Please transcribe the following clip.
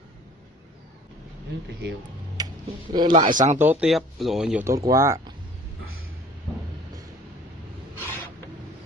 Lại sang tốt tiếp rồi, nhiều tốt quá.